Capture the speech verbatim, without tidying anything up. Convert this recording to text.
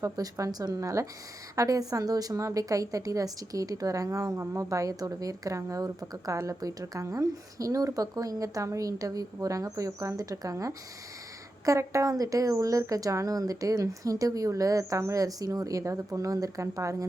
புஷ்பான்னு சொன்னனால அப்படியே சந்தோஷமாக அப்படியே கை தட்டி ரசித்து கேட்டுட்டு வராங்க. அவங்க அம்மா பயத்தோடவே இருக்கிறாங்க. ஒரு பக்கம் காரில் போயிட்டுருக்காங்க, இன்னொரு பக்கம் இங்கே தமிழ் இன்டர்வியூக்கு போகிறாங்க, போய் உட்காந்துட்ருக்காங்க. கரெக்டாக வந்துட்டு உள்ளே இருக்க ஜானு வந்துட்டு இன்டர்வியூவில் தமிழ் அரசின்னு ஒரு ஏதாவது பொண்ணு வந்திருக்கான்னு பாருங்கள்.